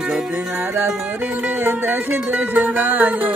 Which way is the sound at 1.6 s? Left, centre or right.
Right.